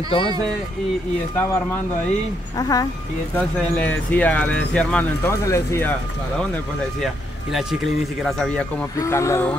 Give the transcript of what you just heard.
Entonces, y estaba Armando ahí. Ajá. Y entonces le decía Armando, entonces le decía, ¿para dónde? Pues le decía, y la chiquilín ni siquiera sabía cómo explicarle a dónde.